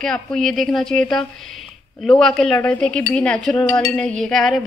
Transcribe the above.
कि आपको ये देखना चाहिए था। लोग आके लड़ रहे थे कि बी नेचुरल वाली ने ये कहा, अरे।